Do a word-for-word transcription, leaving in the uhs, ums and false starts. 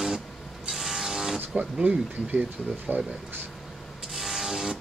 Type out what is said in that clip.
It's quite blue compared to the flybacks.